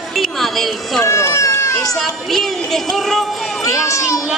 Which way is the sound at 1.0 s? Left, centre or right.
Left.